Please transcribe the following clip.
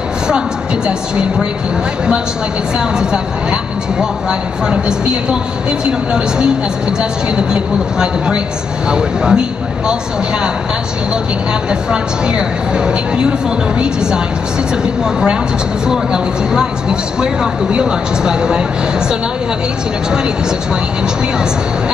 Front pedestrian braking, much like it sounds as if I happen to walk right in front of this vehicle. If you don't notice me as a pedestrian, the vehicle will apply the brakes. We also have, as you're looking at the front here, a beautiful new redesign. Sits a bit more grounded to the floor, LED lights. We've squared off the wheel arches, by the way. So now you have 18 or 20. These are 20-inch wheels.